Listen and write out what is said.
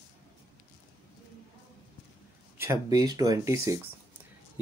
26, 26।